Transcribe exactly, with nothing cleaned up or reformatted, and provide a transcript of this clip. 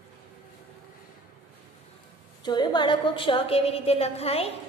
જોયું બાળકો, ક્ષ કેવી રીતે લખાય?